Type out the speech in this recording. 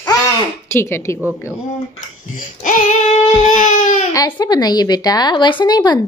ठीक है, ठीक, ओके ओके। ऐसे बनाइए बेटा, वैसे नहीं बन।